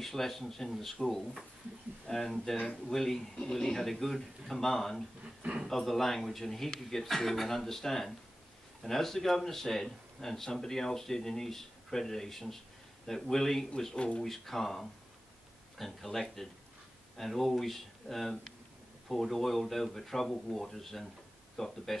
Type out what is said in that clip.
Lessons in the school, and Willie had a good command of the language, and he could get through and understand. And as the governor said, and somebody else did in his accreditations, that Willie was always calm and collected and always poured oil over troubled waters and got the best.